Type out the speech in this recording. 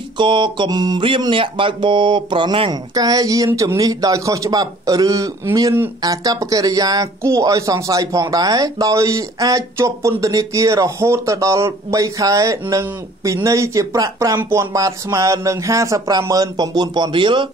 ក៏គំរាមអ្នកបើកបរប្រណាំងកែយានជំនិះដោយខុសច្បាប់ ឬមានអាកប្បកិរិយាគួរឲ្យសង្ស័យផងដែរ ដោយអាចជាប់ពន្ធនាគាររហូតទៅដល់3ខែ និងពិន័យជាប្រាក់5000បាត ស្មើនឹង559,000រៀល។